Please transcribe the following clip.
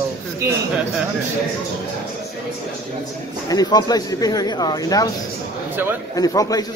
Skiing. Any fun places you've been here in Dallas? You said what? Any fun places?